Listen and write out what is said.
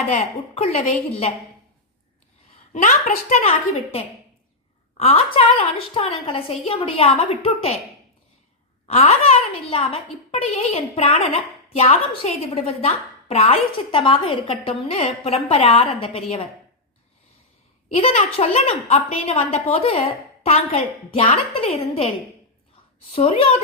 அதை உட்கொள்ளவே இல்லை. நான் பிரஷ்டனாகி விட்டேன். ஆச்சார அனுஷ்டானங்களை செய்ய முடியாம விட்டுட்டேன். ஆகாரம் இல்லாம இப்படியே என் பிராணனை தியாகம் செய்து விடுவதுதான் பிராயச்சித்தமாக இருக்கட்டும்னு புலம்பரார் அந்த பெரியவர். இதை நான் சொல்லணும் அப்படின்னு வந்தபோது தாங்கள் தியானத்தில் இருந்தேன். சூரியோதய.